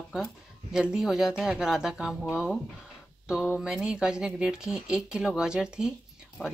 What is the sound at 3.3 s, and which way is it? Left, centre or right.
Speech, centre.